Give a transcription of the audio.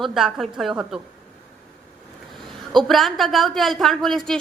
દાખલ થયો હતો. ઉપરાંત અગાઉ તે અલથાણ પોલીસ